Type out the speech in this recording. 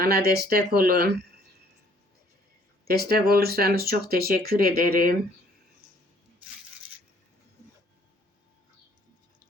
Bana destek olun. Destek olursanız çok teşekkür ederim.